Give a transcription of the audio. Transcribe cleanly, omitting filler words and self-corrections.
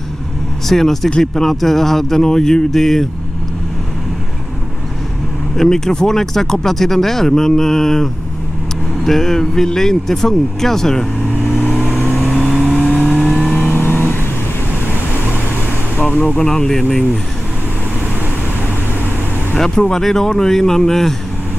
Senaste klippen att jag hade något ljud i en mikrofon extra kopplad till den där, men det ville inte funka så det. Av någon anledning. Jag provade idag nu innan.